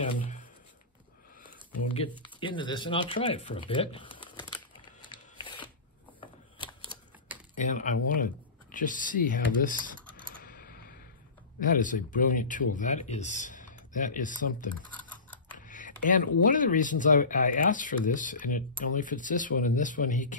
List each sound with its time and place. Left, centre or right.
2.2 s speech: centre
4.8 s a sound: centre
7.5 s speech: left
10.4 s computer keyboard: left
11.6 s speech: left
15.5 s typing: left
16.4 s speech: left